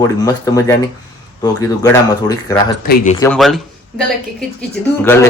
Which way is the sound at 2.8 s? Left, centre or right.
Left.